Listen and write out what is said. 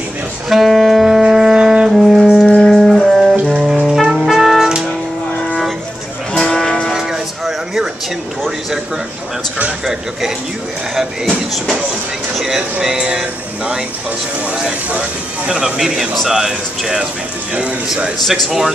Hey guys, all right, I'm here with Tim Doherty, is that correct? That's correct. Correct, okay, and you have a instrumental big jazz band, 9 + 1, is that correct? Kind of a medium-sized jazz band, yeah. Medium-sized. 6 horns.